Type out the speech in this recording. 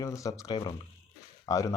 സബ്സ്ക്രൈബറുണ്ട്. ആ ഒരു.